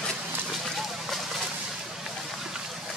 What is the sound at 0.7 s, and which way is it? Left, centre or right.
Vehicle, centre.